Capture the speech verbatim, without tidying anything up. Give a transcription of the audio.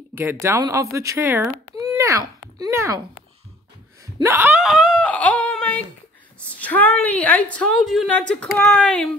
Get down off the chair. Now, now. No, oh, oh my, Charlie, I told you not to climb.